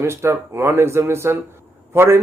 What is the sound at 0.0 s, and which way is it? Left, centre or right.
Speech, right.